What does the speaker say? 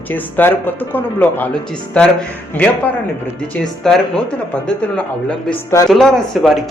చేస్తారు. కొత్త కోణంలో ఆలోచిస్తారు. వ్యాపారాన్ని వృద్ధి చేస్తారు. నూతన పద్ధతులను అవలంబిస్తారు. తులారాశి వారికి.